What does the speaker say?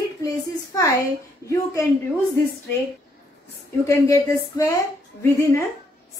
Place is 5. You can use this trick. You can get the square within a